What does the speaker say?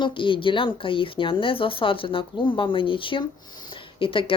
І ділянка їхня не засаджена клумбами, нічим. І так як